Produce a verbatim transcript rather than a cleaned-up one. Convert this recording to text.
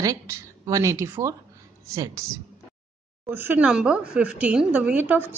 Correct, one eighty-four sets. Question number fifteen. The weight of